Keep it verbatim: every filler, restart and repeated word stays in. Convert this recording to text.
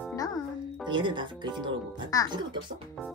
론. 그럼 얘들은 다 그리핀도르고. 아, 아. 두 개밖에 없어?